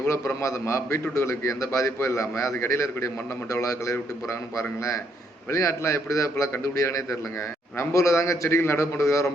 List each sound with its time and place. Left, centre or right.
0.4 s a man's voice: left